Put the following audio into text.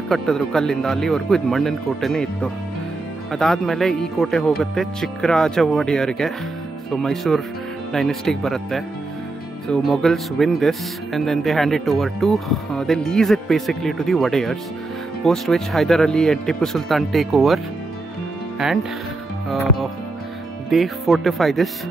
ಕಟ್ಟಿದ್ರು ಕಲ್ಲಿಂದ, ಅಲ್ಲಿವರೆಗೂ ಇದು ಮಣ್ಣಿನ ಕೋಟೆನೇ ಇತ್ತು. ಅದಾದಮೇಲೆ ಈ ಕೋಟೆ ಹೋಗುತ್ತೆ ಚಿಕ್ಕರಾಜ ಒಡೆಯರಿಗೆ. ಸೊ ಮೈಸೂರು ಡೈನೆಸ್ಟಿಗೆ ಬರುತ್ತೆ. So Mughals win this and then they hand it over to, they lease it basically to the Wodeyars, post which Hyder Ali and Tipu Sultan take over and they fortify this.